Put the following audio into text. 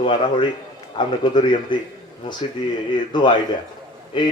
দোয়াটা হরি আপনি কত রিয়ন্তি মুছি দিয়ে এই দোয়া এটা। এই।